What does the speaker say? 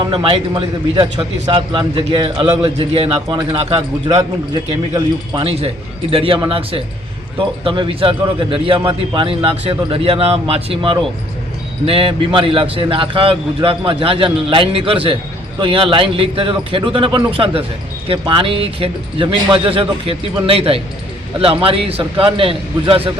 અમને માહિતી મળી કે બીજા 6થી 7 પ્લાન્ટ જગ્યાએ, અલગ અલગ જગ્યાએ નાખવાના છે અને આખા ગુજરાતનું જે કેમિકલ યુક્ત પાણી છે એ દરિયામાં નાખશે. તો તમે વિચાર કરો કે દરિયામાંથી પાણી નાખશે તો દરિયાના માછીમારો ને બીમારી લાગશે અને આખા ગુજરાતમાં જ્યાં જ્યાં લાઈન નીકળશે તો અહીંયા લાઈન લીક થશે તો ખેડૂતોને પણ નુકસાન થશે કે પાણી જમીનમાં જશે તો ખેતી પણ નહીં થાય. એટલે અમારી સરકારને, ગુજરાત સરકાર.